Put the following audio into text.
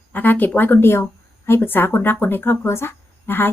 นะคะ เก็บไว้คนเดียว ให้ปรึกษาคนรักคนในครอบครัวซะนะคะ